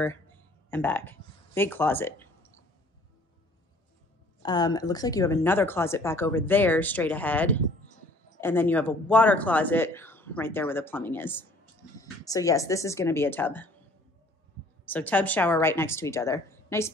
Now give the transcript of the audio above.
And back. Big closet. It looks like you have another closet back over there straight ahead. And then you have a water closet right there where the plumbing is. So yes, this is going to be a tub. So tub, shower right next to each other. Nice.